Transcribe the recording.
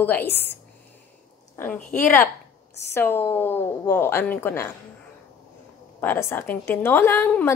Guys. Ang hirap. So, wow, ano ko na. Para sa aking tinolang.